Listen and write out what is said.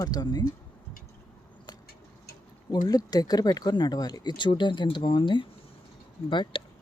పడుతుంది. ఒళ్ళు దగ్గర పెట్టుకొని నడవాలి. ఇది చూడడానికి ఎంత బాగుంది, బట్.